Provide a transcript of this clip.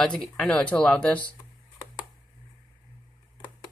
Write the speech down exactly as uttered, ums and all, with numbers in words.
I know to allow this.